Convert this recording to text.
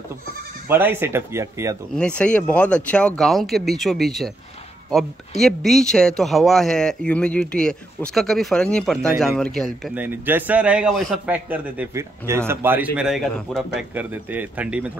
तो बड़ा ही सेटअप किया तो। नहीं, सही है, बहुत अच्छा है और गांव के बीचों बीच है और ये बीच है तो हवा है, ह्यूमिडिटी है, उसका कभी फर्क नहीं पड़ता जानवर के हेल्थ पे। नहीं, जैसा रहेगा वैसा पैक कर देते फिर। जैसा बारिश में रहेगा तो पूरा पैक कर देते, ठंडी में।